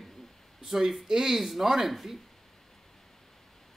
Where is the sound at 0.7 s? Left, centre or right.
Centre.